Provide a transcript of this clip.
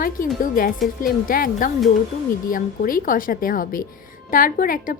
কিন্তু গ্যাসের ফ্লেমটা একদম low to medium করেই কষাতে হবে। তারপর একটা